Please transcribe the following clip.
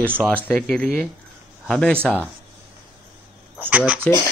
स्वास्थ्य के लिए हमेशा सुरक्षित।